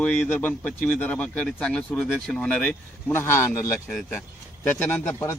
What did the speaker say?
विदर्भ आणि पश्चिम विदर्भाकडे चांगलं सूर्यदर्शन होणार आहे, म्हणून हा अंदाज लक्षात घ्यायचा. त्याच्यानंतर परत.